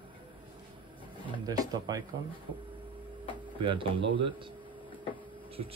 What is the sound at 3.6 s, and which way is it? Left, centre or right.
Speech, right.